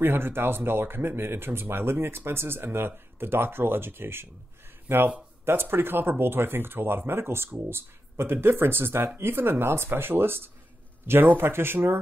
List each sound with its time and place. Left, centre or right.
0.0 s speech: right